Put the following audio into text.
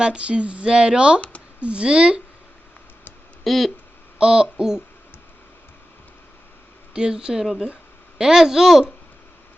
2, 3, 0 Z Y O U. Jezu, co ja robię? Jezu!